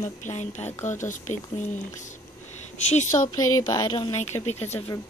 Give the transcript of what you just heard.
A blind bag. Oh, those big wings. She's so pretty, but I don't like her because of her.